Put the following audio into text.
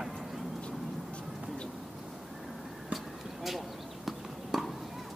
Five all.